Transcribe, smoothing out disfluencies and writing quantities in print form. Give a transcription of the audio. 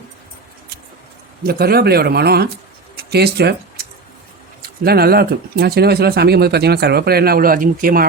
இந்த கருவேப்பிலையோட மனம், டேஸ்ட்டு எல்லாம் நல்லாயிருக்கும். நான் சின்ன வயசில் சமைக்கும் போது பார்த்தீங்கன்னா கருவேப்பிலை என்ன அவ்வளோ அதிமுக்கியமாக.